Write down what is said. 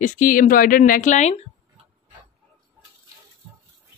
इसकी embroidered neck line.